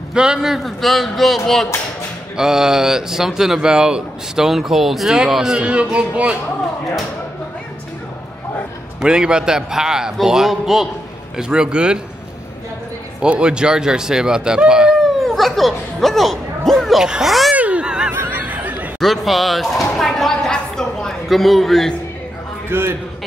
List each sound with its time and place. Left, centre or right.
0.1 s a man's voice: centre
2.3 s speech: centre
9.0 s a man's voice: centre
13.2 s speech: centre
15.1 s a sound: centre
17.0 s a man's voice: centre
17.6 s a sound: centre
18.1 s neigh: right
18.9 s speech: centre
22.7 s a man's voice: right